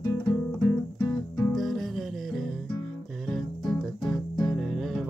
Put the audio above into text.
(no speech)